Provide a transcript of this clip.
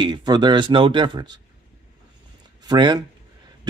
For there is no difference. Friend,